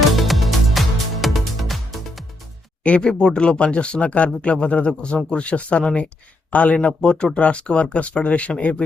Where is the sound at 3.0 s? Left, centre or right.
Centre.